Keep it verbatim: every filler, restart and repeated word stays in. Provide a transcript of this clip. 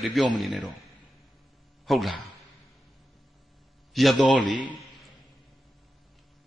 ပြောမနေနဲ့တော့ဟုတ်လား။ရက်တော့လေ။